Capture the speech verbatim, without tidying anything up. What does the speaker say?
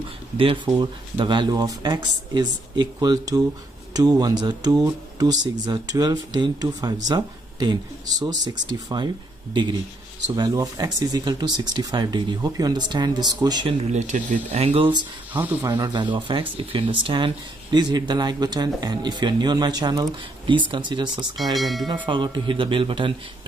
Therefore the value of x is equal to two ones are two, two six are twelve, ten, two fives are ten. So sixty-five degree. So value of x is equal to sixty-five degree. Hope you understand this question related with angles, how to find out value of x. If you understand, please hit the like button, and if you are new on my channel, please consider subscribe and do not forget to hit the bell button.